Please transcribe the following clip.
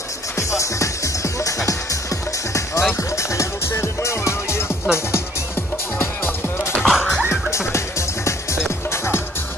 Dale.